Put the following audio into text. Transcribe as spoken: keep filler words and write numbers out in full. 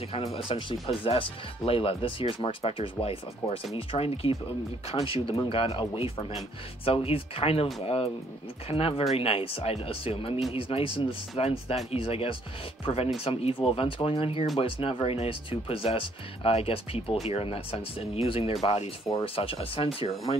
To kind of essentially possess Layla. This here's Mark Spector's wife, of course, and he's trying to keep um, Khonshu, the moon god, away from him. So he's kind of uh, not very nice, I'd assume. I mean, he's nice in the sense that he's, I guess, preventing some evil events going on here, but it's not very nice to possess, uh, I guess, people here in that sense and using their bodies for such a sense here. Reminds